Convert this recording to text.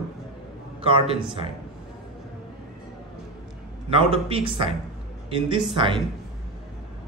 Curtain sign. Now the peak sign. In this sign,